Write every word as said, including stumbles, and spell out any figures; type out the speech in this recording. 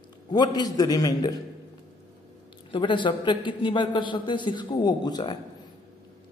What is the remainder? तो बेटा subtract कितनी बार कर सकते हैं सिक्स को, वो पूछा है।